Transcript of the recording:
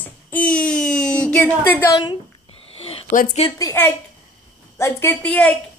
E, get the dung. Let's get the egg. Let's get the egg.